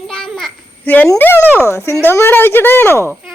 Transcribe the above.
എന്റെ ആണോ? സിന്ധമ്മയുടെ അവിച്ചിട്ടാണോ?